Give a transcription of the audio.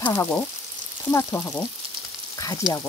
파하고 토마토하고 가지하고.